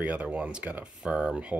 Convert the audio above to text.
Every other one's got a firm hold.